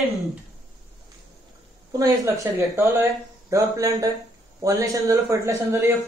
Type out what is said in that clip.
पुन्हा हेच लक्षात घ्या, टॉल आहे, ड्वार्फ प्लांट आहे, पॉलिनेशन झालं, फर्टिलायझेशन झालं.